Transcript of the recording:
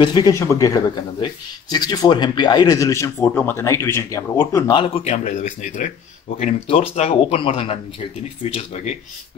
Specification ಬಗ್ಗೆ ಹೇಳಬೇಕಂದ್ರೆ 64 MP high resolution photo ಮತ್ತು night vision camera, ಒಟ್ಟು 4 ಕ್ಯಾಮ್ರಾ ಇದಾವೆ ಸ್ನೇಹಿತರೆ. ಓಕೆ, ನಿಮ್ಗೆ ತೋರಿಸಿದಾಗ ಓಪನ್ ಮಾಡಿದಾಗ ನಾನು ನಿಮ್ಗೆ ಹೇಳ್ತೀನಿ ಫೀಚರ್ಸ್ ಬಗ್ಗೆ.